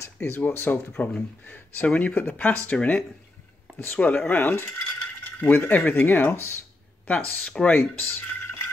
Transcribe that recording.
Is what solved the problem. So when you put the pasta in it and swirl it around with everything else, that scrapes.